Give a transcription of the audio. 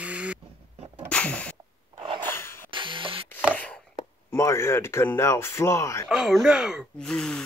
My head can now fly. Oh no!